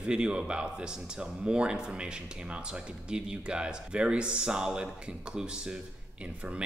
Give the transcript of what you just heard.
Video about this until more information came out so I could give you guys very solid, conclusive information.